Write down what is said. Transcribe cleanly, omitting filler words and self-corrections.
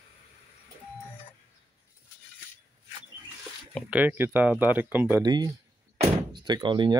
Oke, kita tarik kembali stick olinya.